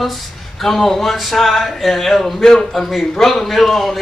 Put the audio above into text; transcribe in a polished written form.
Come on one side and Elder Miller, I mean Brother Miller on the